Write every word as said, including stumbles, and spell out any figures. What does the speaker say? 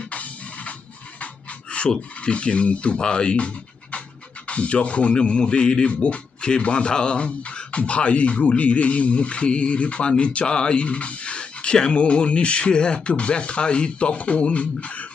সত্যি কিন্তু ভাই, যখন মোদের বক্ষে বাঁধা ভাইগুলির এই মুখের পানে চাই, কেমন সে এক ব্যথাই তখন।